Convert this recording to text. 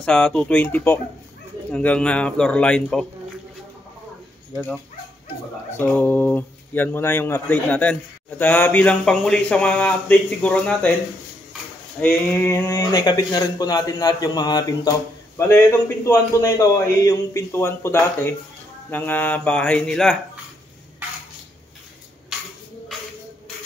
Sa 220 po hanggang floor line po. Yan, oh. So, yan muna yung update natin. At bilang panguli sa mga update siguro natin, ay naikabit na rin po natin lahat yung mga pinto. Bale, itong pintuan po na ito ay yung pintuan po dati ng bahay nila.